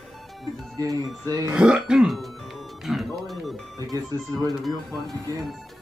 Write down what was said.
This is getting insane. Oh no. I guess this is where the real fun begins.